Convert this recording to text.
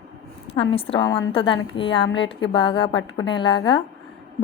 ఆ మిశ్రమం అంతా దానికి ఆమ్లెట్కి బాగా పట్టుకునేలాగా.